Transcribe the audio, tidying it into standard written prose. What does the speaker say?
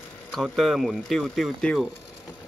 เคาน์เตอร์หมุนติ้วติ้วติ้ว